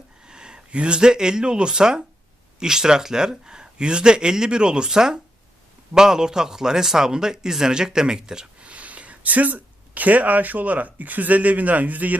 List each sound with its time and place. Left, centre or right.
0.3 s speech: right
8.6 s speech: right